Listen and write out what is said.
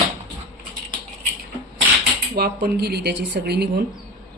वाफ पण गेली त्याची सगळी निघून.